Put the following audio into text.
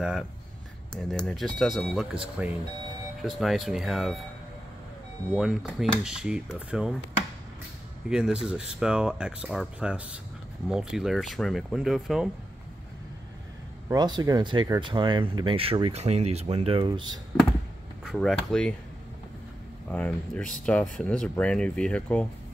That, and then it just doesn't look as clean. Just nice when you have one clean sheet of film. Again, this is XPEL XR Plus multi-layer ceramic window film. We're also going to take our time to make sure we clean these windows correctly. There's stuff, and this is a brand new vehicle.